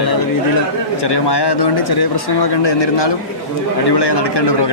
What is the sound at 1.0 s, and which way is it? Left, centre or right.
Speech, left.